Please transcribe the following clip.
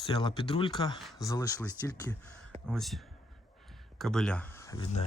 Стояла підрулька, залишились тільки ось кабеля від неї.